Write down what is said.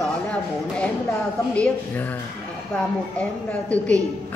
Đó là 4 em là câm điếc và một em là tự kỷ.